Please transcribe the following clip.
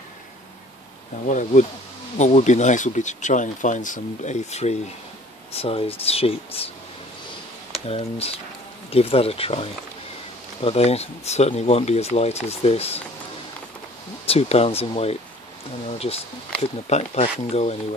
Now what would be nice would be to try and find some A3 sized sheets and give that a try, but they certainly won't be as light as this. 2 pounds in weight, and I'll just fit in a backpack and go anywhere.